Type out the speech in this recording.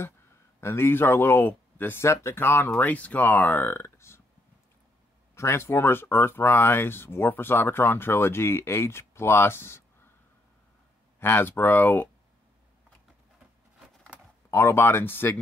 And these are little Decepticon race cars. Transformers Earthrise, War for Cybertron Trilogy, Age Plus, Hasbro, Autobot